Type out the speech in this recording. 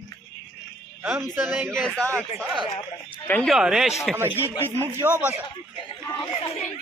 હમ ચલેંગે સાથ સાથ. કંજો હરેશ. આમાં ગીત બીત મૂકજો હો પાછા.